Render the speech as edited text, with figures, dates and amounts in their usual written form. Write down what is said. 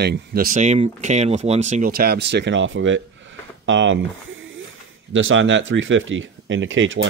The same can with one single tab sticking off of it. This on that 350 in the K20.